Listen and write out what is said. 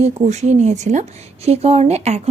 কষিয়ে নিয়েছিলাম, সে কারণে এখন।